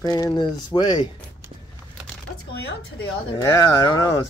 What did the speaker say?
Paying his way. What's going on to the other? Yeah, I don't know. It's